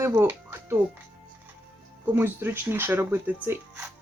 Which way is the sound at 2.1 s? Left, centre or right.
Centre.